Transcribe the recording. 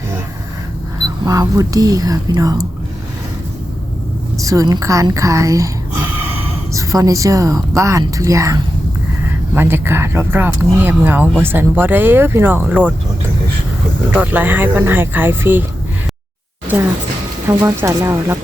มาวูดดี้ค่ะพี่น้อง ศูนย์การขายเฟอร์นิเจอร์บ้านทุกอย่าง บรรยากาศรอบๆ เงียบเหงาบ่สันบ่ได้พี่น้องรถ Don't think I should put รถหลายให้เพิ่นให้ขายฟรีจ้าทำความสะอาดแล้วรับ